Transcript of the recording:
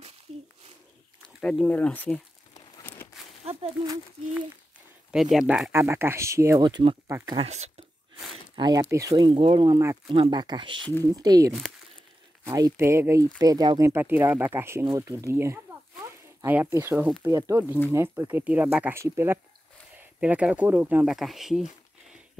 Pé de melancia. Pé de melancia. Pé de abacaxi é ótimo para caspa. Aí a pessoa engole um abacaxi inteiro. Aí pega e pede alguém para tirar o abacaxi no outro dia. Aí a pessoa rupeia todinho, né? Porque tira o abacaxi pela aquela coroa que tem um abacaxi.